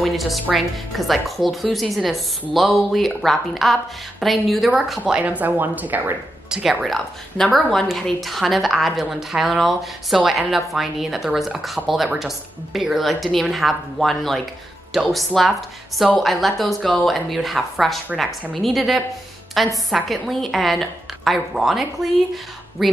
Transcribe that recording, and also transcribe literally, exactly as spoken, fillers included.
Into spring because like cold flu season is slowly wrapping up, but I knew there were a couple items I wanted to get rid to get rid of. Number one, we had a ton of Advil and Tylenol, so I ended up finding that there was a couple that were just barely, like didn't even have one like dose left. So I let those go and we would have fresh for next time we needed it. And secondly, and ironically,